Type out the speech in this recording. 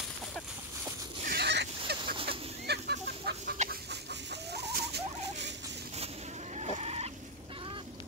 (no speech)